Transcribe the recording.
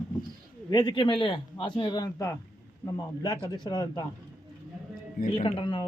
ವೇದಿಕೆ ಮೇಲೆ ಆಸೀನರಾದಂಥ ನಮ್ಮ ಬ್ಲಾಕ್ ಅಧ್ಯಕ್ಷರಾದಂಥ ನೀಲಕಂಠಣ್ಣ.